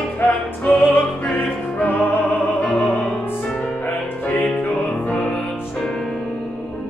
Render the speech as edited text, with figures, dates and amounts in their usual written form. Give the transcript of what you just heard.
Can talk with crowds and keep your virtue.